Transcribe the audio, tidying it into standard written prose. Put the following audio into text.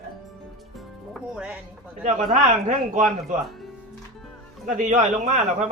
บ่ฮู้แล้วอันนี้ เจ้าก็ท่าเทิงก่อนตัว มันก็สิย่อยลงมาแล้วค่อย